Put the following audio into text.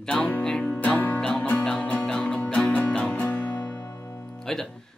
Down and down, down up, down up, down up, down up, down up है त।